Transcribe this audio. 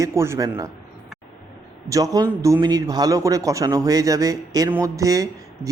কষবেন না। যখন 2 মিনিট ভালো করে কষানো হয়ে যাবে, এর মধ্যে।